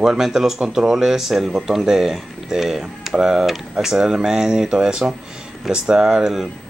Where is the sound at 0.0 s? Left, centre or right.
Centre.